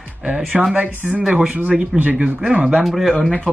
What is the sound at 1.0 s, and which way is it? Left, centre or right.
Speech, right.